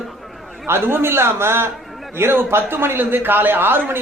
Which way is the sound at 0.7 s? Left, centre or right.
Right.